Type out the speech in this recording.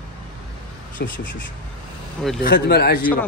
شوف شوف شوف شوف الخدمة العجيبة.